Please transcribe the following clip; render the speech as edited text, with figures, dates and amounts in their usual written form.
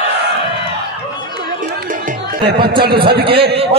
بچن توں صدقے۔